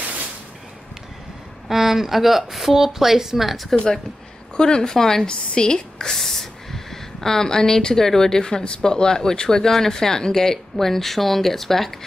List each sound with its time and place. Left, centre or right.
1.7 s speech: centre
3.7 s a woman's voice: centre
6.1 s speech: centre